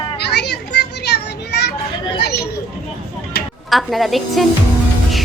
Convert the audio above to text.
আপনারা দেখছেন।